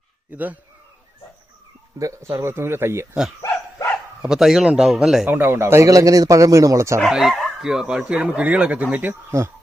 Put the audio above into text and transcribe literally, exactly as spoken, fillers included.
ഇത് ഇത് സർവത്തിന്റെ തയ്യ്. അപ്പോൾ തൈകളുണ്ടാവും അല്ലേ? ഉണ്ടാവും, ഉണ്ടാവും. തൈകൾ എങ്ങനെ ഇത് പഴം വീണ് മുളച്ചാണ്? ആ, ഈ ക- പഴുത്ത് കഴിയുമ്പോൾ കിളികളൊക്കെ തിന്നിട്ട്. ആ.